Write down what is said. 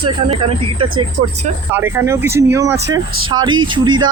এখানে এখানে টিকিটটা চেক করছে। আর এখানেও কিছু নিয়ম আছে, শাড়ি, চুড়িদার।